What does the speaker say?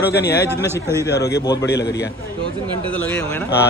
हो के नहीं आया जितने शिखा दी तैयार हो गए, बहुत बढ़िया लग रही है। 2-3 घंटे तो लगे होंगे ना। हाँ।